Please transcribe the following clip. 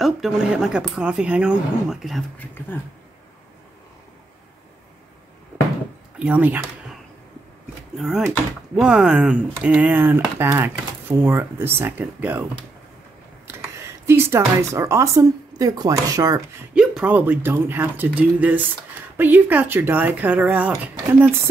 Oh, don't want to hit my cup of coffee. Hang on. Oh, I could have a drink of that. Yummy. All right. One, and back for the second go. These dies are awesome. They're quite sharp. You probably don't have to do this, but you've got your die cutter out, and that's